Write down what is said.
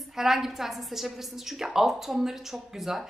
Herhangi bir tanesini seçebilirsiniz. Çünkü alt tonları çok güzel.